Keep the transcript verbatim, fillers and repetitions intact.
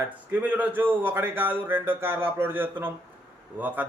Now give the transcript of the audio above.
Screen మీద చూడొచ్చు, ఒకటి కాదు రెండు కార్లు అప్లోడ్ చేస్తున్నాం. ఒక.